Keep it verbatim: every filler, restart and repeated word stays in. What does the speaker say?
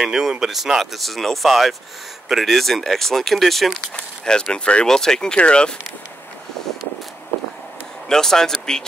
New one, but it's not. This is an oh five, but it is in excellent condition. Has been very well taken care of. No signs of beat.